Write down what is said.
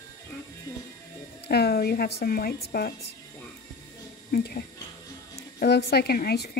Oh, you have some white spots. Yeah. Okay. It looks like an ice cream.